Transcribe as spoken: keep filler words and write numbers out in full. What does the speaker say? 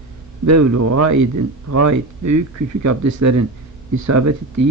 Bevlu gaidin, gayet büyük küçük abdestlerin isabet ettiği.